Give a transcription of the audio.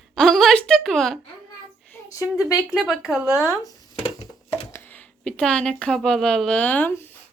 Anlaştık mı? Anlaştık. Şimdi bekle bakalım. Bir tane kap alalım.